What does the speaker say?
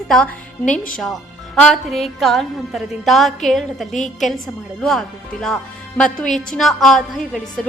ನಿಮಿಷ. ಆದರೆ ಕಾರಣಾಂತರದಿಂದ ಕೇರಳದಲ್ಲಿ ಕೆಲಸ ಮಾಡಲು ಆಗುವುದಿಲ್ಲ ಮತ್ತು ಹೆಚ್ಚಿನ ಆದಾಯ ಗಳಿಸಲು.